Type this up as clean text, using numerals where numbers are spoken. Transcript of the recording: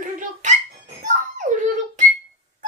우르르.